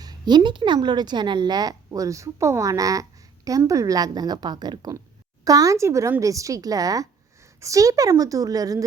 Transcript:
இன்றைக்கி நம்மளோட சேனலில் ஒரு சூப்பரான டெம்பிள் விளாக் தாங்க பார்க்க இருக்கோம். காஞ்சிபுரம் டிஸ்ட்ரிக்டில் ஸ்ரீபெரும்புத்தூர்லேருந்து